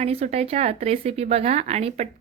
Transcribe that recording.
पाणी सुटायच्या आत रेसिपी बघा आणि.